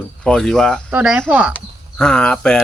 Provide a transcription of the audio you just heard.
พ่อสิว่า ตัวใดพ่อ 58